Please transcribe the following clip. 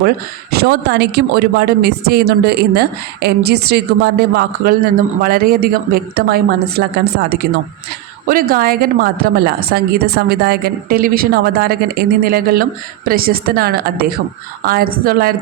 Show തനിക്കും ഒരുപാട് miss ചെയ്യുന്നുണ്ട് എന്ന് MG ശ്രീകുമാറിന്റെ വാക്കുകളിൽ നിന്നും വളരെയധികം വ്യക്തമായി മനസ്സിലാക്കാൻ സാധിക്കുന്നു. ഒരു ഗായകൻ മാത്രമല്ല, സംഗീത സംവിധായകൻ, ടെലിവിഷൻ അവതാരകൻ എന്നീ നിലകളിലും പ്രശസ്തനാണ് അദ്ദേഹം. 1900.